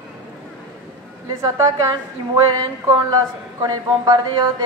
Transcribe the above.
Les atacan y mueren con el bombardeo de